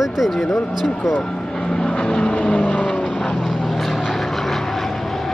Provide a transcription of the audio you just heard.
Entendi, no 5.